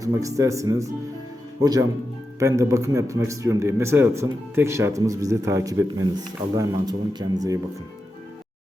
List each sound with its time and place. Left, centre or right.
0.0 s a man's voice: centre